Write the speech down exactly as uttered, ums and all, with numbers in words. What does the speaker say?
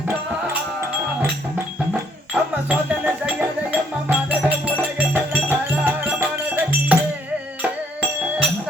அம்மா சோதனை செய்யாத அம்மா மாதவ உலகெல்லாம் தாராளமான சக்தியே.